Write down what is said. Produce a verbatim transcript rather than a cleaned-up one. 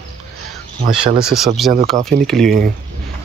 माशाल्लाह से सब्जियां तो काफ़ी निकली हुई हैं।